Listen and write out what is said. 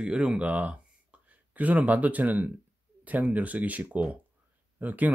어려운가? 규소는 반도체는 태양전지로 쓰기 쉽고.